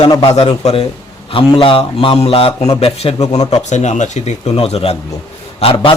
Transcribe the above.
যেন বাজারের উপরে হামলা মামলা কোনো ব্যবসার উপর কোনো টপসাইনে আমরা সেদিকে একটু নজর রাখবো। আর।